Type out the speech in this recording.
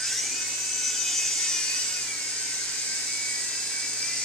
(no speech)